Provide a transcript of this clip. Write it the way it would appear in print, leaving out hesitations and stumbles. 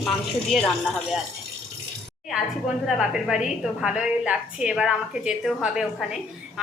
মাংস দিয়ে রান্না হবে আজ। আছি বন্ধুরা বাপের বাড়ি, তো ভালোই লাগছে। এবার আমাকে যেতেও হবে ওখানে।